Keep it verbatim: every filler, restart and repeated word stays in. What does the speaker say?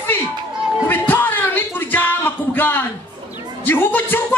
Mu bitorero ntituryama ku bwanyu. Gihugu cy'u.